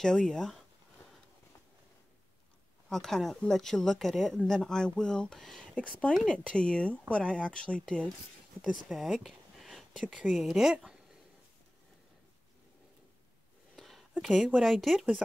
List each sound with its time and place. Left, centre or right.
0.0 s speech: centre
2.9 s speech: centre
5.8 s speech: centre
8.6 s speech: centre
9.0 s a sound: centre
10.2 s speech: centre
13.7 s a sound: centre
14.2 s speech: centre